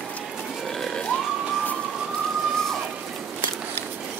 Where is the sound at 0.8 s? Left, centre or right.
Centre.